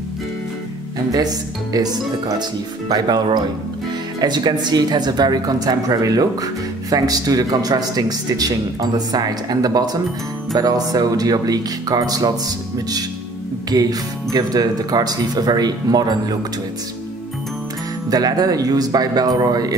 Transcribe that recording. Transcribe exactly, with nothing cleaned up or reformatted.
And this is the card sleeve by Bellroy. As you can see, it has a very contemporary look, thanks to the contrasting stitching on the side and the bottom, but also the oblique card slots, which gave, give the, the card sleeve a very modern look to it. The leather used by Bellroy.